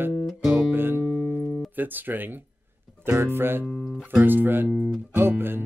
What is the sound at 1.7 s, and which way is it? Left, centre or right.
Speech, right.